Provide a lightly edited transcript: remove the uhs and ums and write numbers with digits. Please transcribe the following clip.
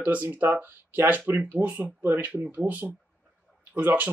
Assim, que age por impulso, puramente por impulso. Os orcs.